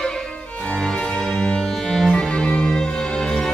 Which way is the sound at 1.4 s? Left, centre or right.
Centre.